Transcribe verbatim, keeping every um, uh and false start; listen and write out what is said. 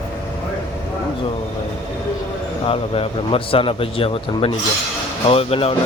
જો ભાઈ, હાલો ભાઈ, આપણે મરચાના ભજીયા હોતન બની ગયા. હવે બનાવવાના.